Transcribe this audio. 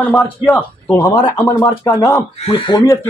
मार्च किया तो हमारे अमन मार्च का नाम कोई कौमियत।